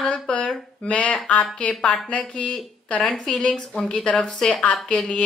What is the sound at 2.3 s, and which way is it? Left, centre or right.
Speech, centre.